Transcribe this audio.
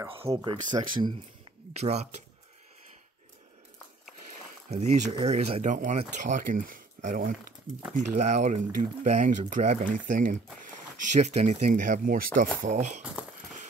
A whole big section dropped. Now these are areas I don't want to talk and I don't want to be loud and do bangs or grab anything and shift anything to have more stuff fall.